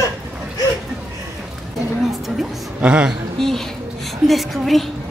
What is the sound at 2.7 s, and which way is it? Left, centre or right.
Speech, centre.